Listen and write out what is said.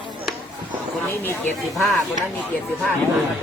คนนี้มี 75 คนนั้นมี 75